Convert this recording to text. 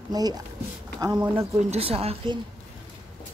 May amo nagkwento sa akin.